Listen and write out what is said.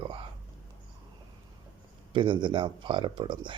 പിന്നെന്തിനാ ഭാരപ്പെടുന്നത്?